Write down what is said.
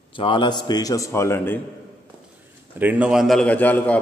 చాలా spacious hall అండి. 200 గజాలు.